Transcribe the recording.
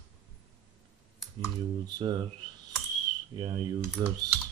Users या users.